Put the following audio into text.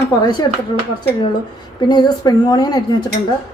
കുറേശ്ശെ എടുത്തിട്ടുള്ളൂ, കുറച്ചേ ഉള്ളൂ. പിന്നെ ഇത് സ്പ്രിംഗ് ഓണിയൻ അരിഞ്ഞ് വെച്ചിട്ടുണ്ട്.